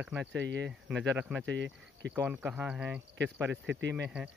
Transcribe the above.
रखना चाहिए, नज़र रखना चाहिए कि कौन कहाँ है, किस परिस्थिति में है।